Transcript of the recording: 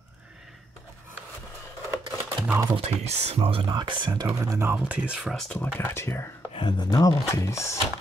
The novelties. Mozanox sent over the novelties for us to look at here. And the novelties